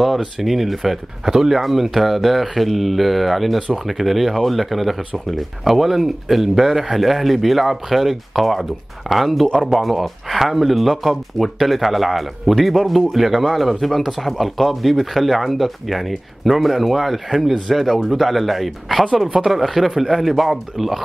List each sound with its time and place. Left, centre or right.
0.2 s speech: centre
1.2 s speech: centre
1.5 s speech: centre